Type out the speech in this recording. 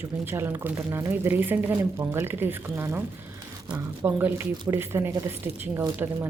చూపించాలనుకుంటున్నాను. ఇది రీసెంట్గా నేను పొంగల్కి తీసుకున్నాను. పొంగల్కి ఇప్పుడు ఇస్తేనే కదా స్టిచ్చింగ్ అవుతుంది.